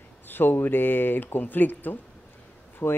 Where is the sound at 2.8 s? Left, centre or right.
Left.